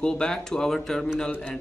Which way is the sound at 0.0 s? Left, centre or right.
Centre.